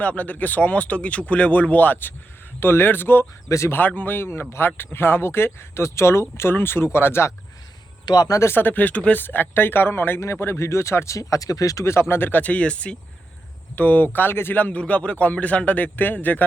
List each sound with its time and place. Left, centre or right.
0.0 s a man's voice: left
8.0 s a man's voice: left
8.3 s speech: left
8.5 s a man's voice: left
11.9 s a man's voice: left